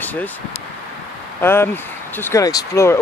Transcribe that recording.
This is. Just going to explore it.